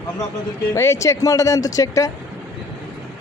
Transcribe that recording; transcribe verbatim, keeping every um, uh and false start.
আমরা আপনাদেরকে ভাই, এই চেক মালটা দেন তো, চেকটা।